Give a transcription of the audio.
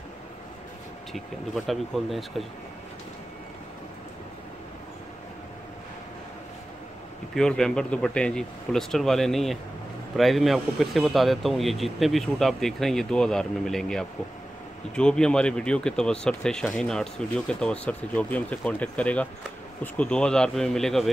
ठीक है, दुपट्टा भी खोल दें इसका जी। ये प्योर बैम्बर दुपट्टे हैं जी, पोलिस्टर वाले नहीं हैं। प्राइस मैं आपको फिर से बता देता हूँ, ये जितने भी सूट आप देख रहे हैं ये 2000 में मिलेंगे आपको। जो भी हमारे वीडियो के तवस्सुत से, शाहीन आर्ट्स वीडियो के तवस्सुत से जो भी हमसे कांटेक्ट करेगा उसको 2000 रुपये में मिलेगा।